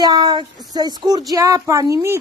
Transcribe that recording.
Să-i scurge apa, nimic.